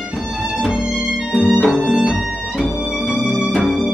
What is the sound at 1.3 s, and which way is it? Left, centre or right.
Music, centre.